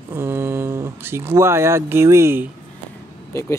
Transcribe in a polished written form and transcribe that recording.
Si gua ya, GW. Request.